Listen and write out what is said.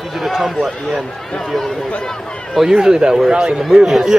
You did a tumble at the end, you'd be able to make it. Well, usually that works in the movies.